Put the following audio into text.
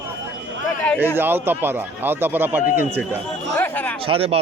এই যে আওতাপাড়া, আওতাপাড়া পাটি কিনছে এটা 12.5।